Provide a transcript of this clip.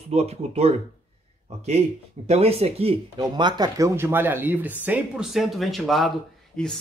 Do apicultor, ok? Então esse aqui é o macacão de malha livre, 100% ventilado e